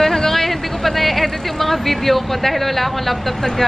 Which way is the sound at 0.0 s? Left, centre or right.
Centre.